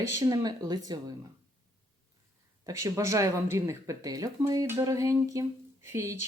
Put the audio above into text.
Схрещеними лицьовими. Так що бажаю вам рівних петельок, мої дорогенькі феєчки.